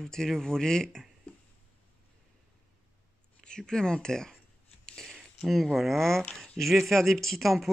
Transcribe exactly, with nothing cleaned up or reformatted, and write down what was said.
Ajouter le volet supplémentaire. Donc voilà, je vais faire des petits tampons.